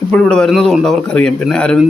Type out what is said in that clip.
ഇപ്പോഴിവിടെ വരുന്നത് കൊണ്ട് അവർക്കറിയാം. പിന്നെ അരവിന്ദ്.